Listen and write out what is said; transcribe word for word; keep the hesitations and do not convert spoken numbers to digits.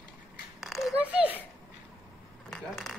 Pegasus. Pegasus.